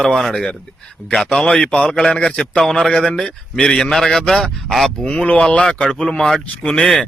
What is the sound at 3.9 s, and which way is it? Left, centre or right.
A man's voice, centre.